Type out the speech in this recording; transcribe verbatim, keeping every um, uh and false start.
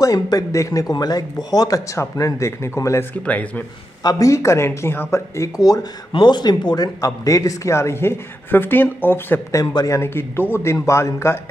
Impact देखने को मिला, एक बहुत अच्छा अपट्रेंड देखने को मिला इसकी प्राइस में। अभी करेंटली यहाँ पर एक और most important update इसकी आ रही है, fifteen of September यानी कि दो दिन बाद इनका।